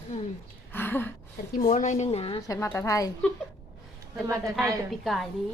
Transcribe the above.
ฉันขี้โม้หน่อยนึงนะ ฉันมาแต่ไทย ฉันมาแต่ไทยแต่ปีกายนี้